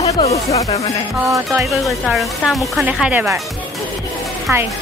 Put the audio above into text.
কৈ গৈছোঁ আৰু তাৰমানে। অঁ, তই কৈ গৈছ আৰু। চা, মুখখন দেখাই দে এবাৰ। হাই।